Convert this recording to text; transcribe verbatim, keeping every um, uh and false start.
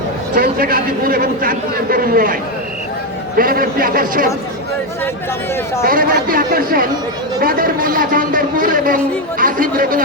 চলছে গাজীপুর এবং চাঁদপুরের গরুর লড়াই। পরবর্তী আকর্ষণ পরবর্তী আকর্ষণ বদর মোল্লা চন্দরপুর এবং আসিফ রঘুনাথ।